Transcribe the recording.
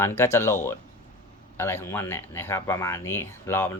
มันก็จะโหลด อะไรของมันเนี่ยนะครับ ประมาณนี้รอมัน